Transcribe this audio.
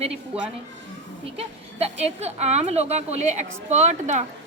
میری بھوآ نیں، ٹھیک ہے۔ تاں اک عام لوکاں کولے ایکسپرٹ دا۔